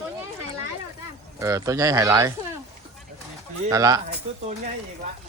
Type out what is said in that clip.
เออตัวใหญ่ไฮไลท์ นั่นละ ตัวใหญ่อีกละ